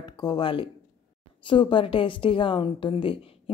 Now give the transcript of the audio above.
పట్టుకోవాలి. సూపర్ టేస్టీగా ఉంటుంది.